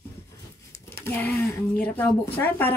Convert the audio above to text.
Yan, ang hirap na buksan. Para